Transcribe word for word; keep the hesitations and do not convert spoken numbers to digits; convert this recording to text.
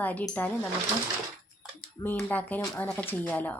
അരി ഇട്ടാൽ നമുക്ക് മീൻ ഉണ്ടാക്കലും അങ്ങനെയൊക്കെ ചെയ്യാമല്ലോ.